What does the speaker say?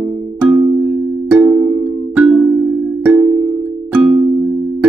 (no speech)